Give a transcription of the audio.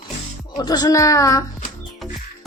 ওটো শোনা।